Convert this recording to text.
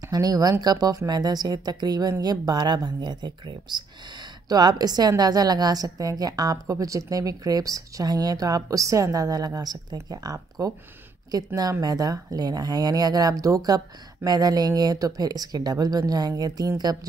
यानी 1 cup of मैदा से तकरीबन ये 12 बन गए थे क्रेप्स। तो आप इससे अंदाज़ा लगा सकते हैं कि आपको भी जितने भी क्रेप्स चाहिए तो आप उससे अंदाज़ा लगा सकते हैं कि आपको कितना मैदा लेना है। यानी अगर आप 2 कप मैदा लेंगे तो फिर इसके डबल बन जाएंगे, 3 कप।